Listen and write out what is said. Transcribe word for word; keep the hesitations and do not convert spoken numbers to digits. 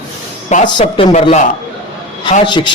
पाच सप्टेंबरला हा शिक्षक.